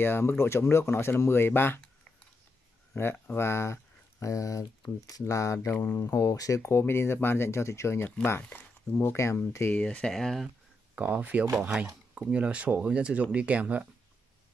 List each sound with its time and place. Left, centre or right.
0.0 s speech: left
3.3 s a sound: left
4.3 s speech: left
9.0 s speech: left
9.7 s speech: centre
10.1 s speech: centre
11.0 s speech: right